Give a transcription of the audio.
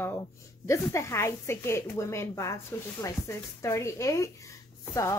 This is the high ticket women box, which is like $638. So